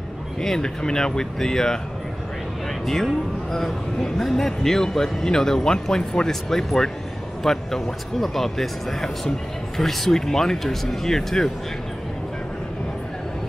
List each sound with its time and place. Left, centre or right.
0.4 s a man's voice: centre
3.5 s a man's voice: centre